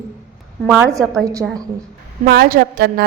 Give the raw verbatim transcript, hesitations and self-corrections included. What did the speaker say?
माळ जपायची आहे. माळ जपताना.